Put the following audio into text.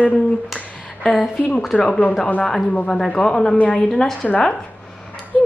filmu, który ogląda ona animowanego. Ona miała 11 lat i